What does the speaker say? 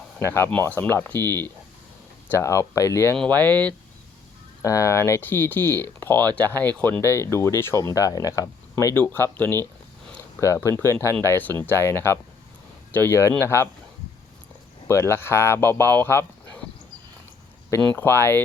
นะครับ เหมาะสำหรับที่ จะเอาไปเลี้ยงไว้ ในที่ที่พอจะให้คนได้ดูได้ชมได้นะครับ ไม่ดุครับตัวนี้ เผื่อเพื่อนๆท่านใดสนใจนะครับ เจ้าเหยินนะครับ เปิดราคาเบาๆครับ เป็นควาย